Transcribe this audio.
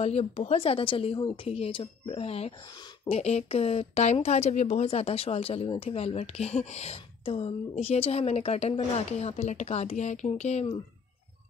ये बहुत ज़्यादा चली हुई थी, ये जो है एक टाइम था जब ये बहुत ज़्यादा शॉल चली हुई थी वेलवेट की। तो ये जो है मैंने कर्टन बना के यहाँ पे लटका दिया है क्योंकि।